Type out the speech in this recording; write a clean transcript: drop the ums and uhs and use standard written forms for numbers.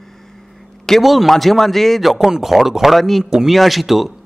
কেবল মাঝে মাঝে যখন ঘড়ঘড়ানি কমিয়া আসিত,